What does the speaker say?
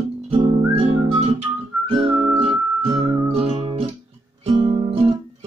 (no speech)